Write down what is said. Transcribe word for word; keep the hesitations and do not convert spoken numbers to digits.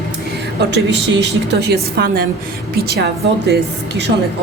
Oczywiście, jeśli ktoś jest fanem picia wody z kiszonych.